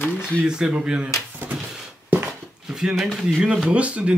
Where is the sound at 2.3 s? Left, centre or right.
Centre.